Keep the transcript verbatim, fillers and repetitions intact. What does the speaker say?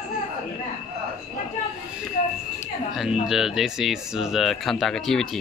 And uh, this is the conductivity.